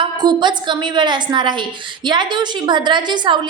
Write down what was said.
खूपच कमी वेळ असणार आहे. या दिवशी भद्राची सावली.